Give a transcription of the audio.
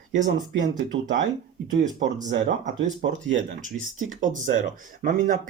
Jest on wpięty tutaj i tu jest port 0, a tu jest port 1, czyli stick od 0. Ma mi napisać.